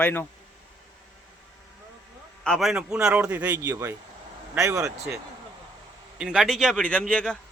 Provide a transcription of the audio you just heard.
ભાઈનો, આ ભાઈનો પૂના રોડથી થઈ ગયો ભાઈ, ડ્રાઈવર જ છે. એની ગાડી ક્યાં પડી સમજે કા?